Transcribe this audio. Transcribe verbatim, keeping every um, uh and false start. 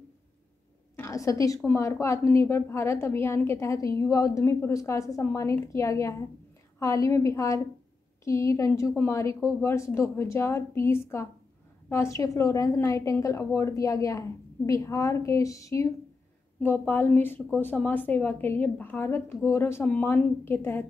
सतीश कुमार को आत्मनिर्भर भारत अभियान के तहत युवा उद्यमी पुरस्कार से सम्मानित किया गया है। हाल ही में बिहार की रंजू कुमारी को वर्ष दो हज़ार बीस का राष्ट्रीय Florence Nightingale award दिया गया है। बिहार के शिव गोपाल मिश्र को समाज सेवा के लिए भारत गौरव सम्मान के तहत।